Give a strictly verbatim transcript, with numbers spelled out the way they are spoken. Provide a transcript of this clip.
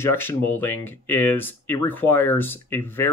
Injection molding is it requires a very